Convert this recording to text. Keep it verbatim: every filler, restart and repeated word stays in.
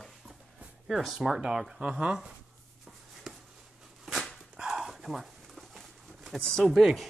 You're a smart dog. Uh-huh. Come on. It's so big.